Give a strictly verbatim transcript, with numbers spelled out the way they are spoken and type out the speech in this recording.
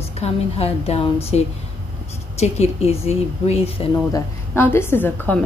Calming her down, say take it easy, breathe and all that. Now this is a comment.